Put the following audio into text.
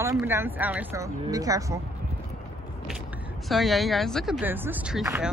Up and down this alley, so be careful. So yeah, you guys, look at this. This tree fell.